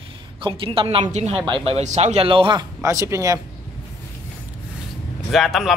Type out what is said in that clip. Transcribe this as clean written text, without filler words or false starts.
0985 927 776 Zalo ha, bao ship cho anh em. Ga 85.